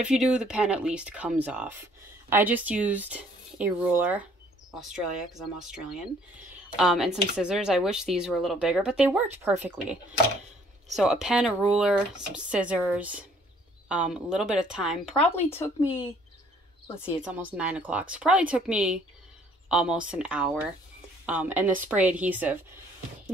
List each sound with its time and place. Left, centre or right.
0.0 s speech: centre
3.8 s a sound: centre
5.7 s speech: centre
11.0 s speech: centre
15.1 s speech: left
15.5 s speech: centre
17.2 s a woman's voice: centre